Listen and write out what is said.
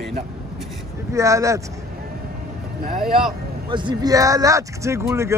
هنا. في حالاتك. معايا. واش في حالاتك تيقول لك.